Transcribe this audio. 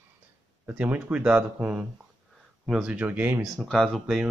Eu tenho muito cuidado com meus videogames. No caso, o Play